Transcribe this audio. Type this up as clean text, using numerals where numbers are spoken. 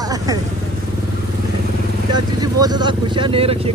चाचू जी बहुत ज्यादा खुश है नए रिक्शे।